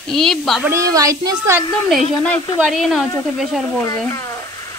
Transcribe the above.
এই বাবারে, হোয়াইটনেস তো একদম নেই সোনা, একটু বাড়িয়ে নাও, চোখে প্রেশার পড়বে।